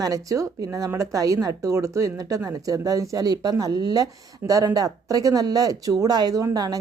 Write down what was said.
നനച്ചു. പിന്നെ നമ്മുടെ തൈ നട്ടു കൊടുത്തു, എന്നിട്ട് നനച്ചു. എന്താണെന്ന് വെച്ചാൽ ഇപ്പം നല്ല എന്താ പറയണ്ടേ, അത്രയ്ക്ക് നല്ല ചൂടായതുകൊണ്ടാണ്.